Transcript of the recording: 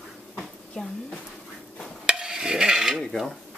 Yum. Yeah, there you go.